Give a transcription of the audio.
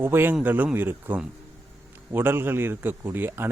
உபயங்களும் இருக்கும். உடல்கள் இருக்கக்கூடிய.